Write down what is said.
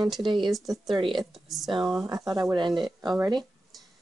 And today is the 30th, so I thought I would end it already.